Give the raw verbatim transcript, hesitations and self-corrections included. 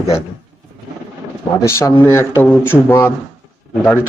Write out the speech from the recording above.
গেল। মাঠের সামনে একটা উঁচু বাঁধ, দাড়ি।